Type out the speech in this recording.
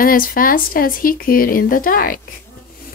As fast as he could in the dark.